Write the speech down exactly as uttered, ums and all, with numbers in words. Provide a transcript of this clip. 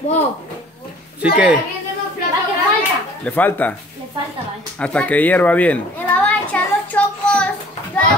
Sí que. Le falta. Le falta, vaya. Hasta que hierva bien. Le vamos a echar los chocos.